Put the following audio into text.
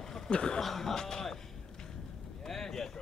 Yeah.